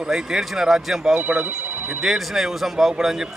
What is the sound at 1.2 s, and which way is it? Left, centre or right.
Speech, right.